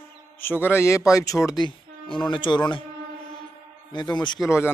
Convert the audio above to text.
शुक्र है ये पाइप छोड़ दी उन्होंने, चोरों ने, नहीं तो मुश्किल हो जाना।